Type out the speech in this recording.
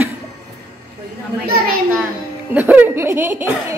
Doremi. Doremi.